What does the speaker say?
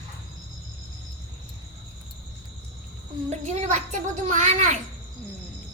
জীবনে বাচ্চার প্রতি মা নাই।